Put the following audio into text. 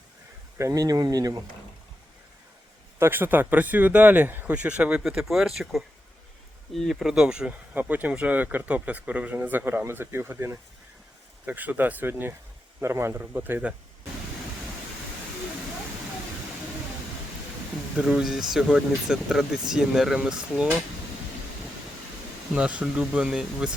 Прям мінімум-мінімум. Так що так, працюю далі, хочу ще випити пуерчику і продовжую. А потім вже картопля скоро, вже не за горами, за півгодини. Так що да, сьогодні нормальна робота йде. Друзі, сьогодні це традиційне ремесло. Наш улюблений.